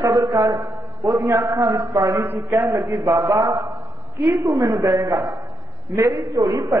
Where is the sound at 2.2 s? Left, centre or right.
Right.